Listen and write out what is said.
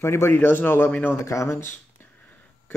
If anybody does know, let me know in the comments.